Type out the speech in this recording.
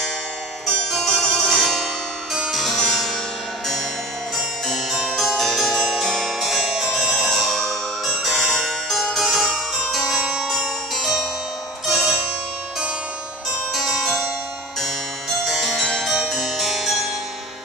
(no speech)